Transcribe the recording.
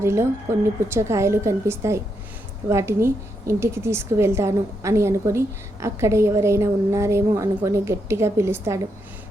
దారిలో కొన్ని పుచ్చకాయలు కనిపిస్తాయి. వాటిని ఇంటికి తీసుకువెళ్తాను అని అనుకొని అక్కడ ఎవరైనా ఉన్నారేమో అనుకొని గట్టిగా పిలుస్తాడు.